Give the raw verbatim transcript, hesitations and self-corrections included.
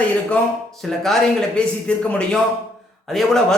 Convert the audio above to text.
இருக்கும். சில காரியங்களை பேசி தீர்க்க முடியும். அதே போல்.